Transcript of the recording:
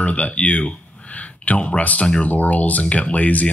That you don't rest on your laurels and get lazy.